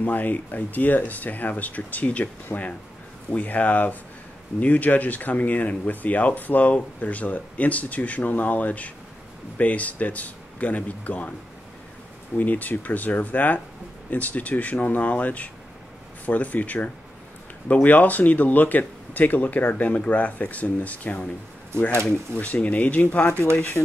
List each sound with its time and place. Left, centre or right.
0.0 s speech: left
12.4 s speech: left